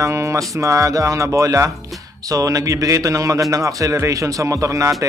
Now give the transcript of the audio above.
Ng mas magaang na bola. So nagbibigay ito ng magandang acceleration sa motor natin.